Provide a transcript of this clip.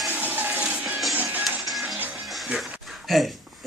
Hey.